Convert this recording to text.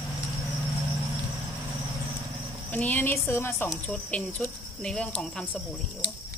วันนี้นี่ซื้อมา2ชุดเป็นชุดในเรื่องของทำสบู่เหลว